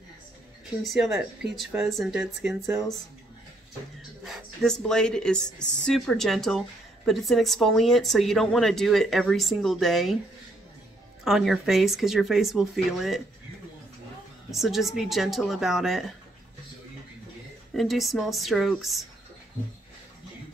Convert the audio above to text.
Can you see all that peach fuzz and dead skin cells? This blade is super gentle, but it's an exfoliant, so you don't want to do it every single day on your face because your face will feel it. So just be gentle about it and do small strokes.